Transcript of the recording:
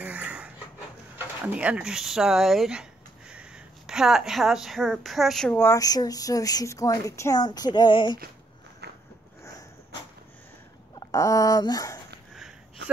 On the underside, Pat has her pressure washer, so she's going to town today.